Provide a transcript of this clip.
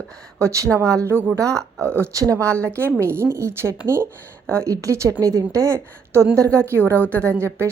వచ్చిన వాళ్ళు కూడా, వచ్చిన వాళ్ళకే మెయిన్ ఈ చట్నీ, ఇడ్లీ చట్నీ తింటే తొందరగా క్యూర్ అవుతుంది అని చెప్పేసి.